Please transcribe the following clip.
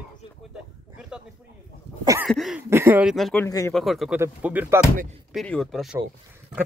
Уже какой-то пубертатный период. Говорит, на школьника не похож, какой-то пубертатный период прошел.